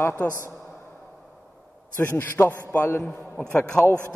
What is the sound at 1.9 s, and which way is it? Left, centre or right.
Speech, left.